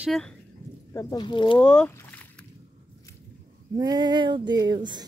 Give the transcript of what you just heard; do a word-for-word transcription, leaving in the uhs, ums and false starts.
Tampa voou. Meu Deus.